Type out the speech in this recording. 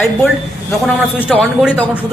5 volt. যখন আমরা সুইচটা অন করি তখন শুধু